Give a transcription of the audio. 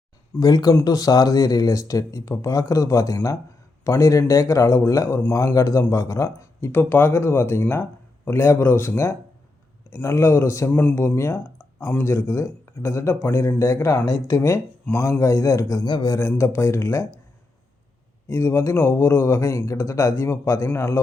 Welcome to Sarathi real estate. இப்போ பார்க்குறது பார்த்தீங்கன்னா 12 ஏக்கர் அளவுள்ள ஒரு மாங்காடு தான் பார்க்குறோம். இப்போ பார்க்குறது பார்த்தீங்கன்னா ஒரு லேபர் ஹவுஸுங்க. நல்ல ஒரு செம்மண் பூமியாக அமைஞ்சிருக்குது. கிட்டத்தட்ட 12 ஏக்கர் அனைத்துமே மாங்காய் தான் இருக்குதுங்க. வேறு எந்த பயிர் இல்லை. இது பார்த்திங்கன்னா ஒவ்வொரு வகையும் கிட்டத்தட்ட அதிகமாக பார்த்திங்கன்னா நல்ல.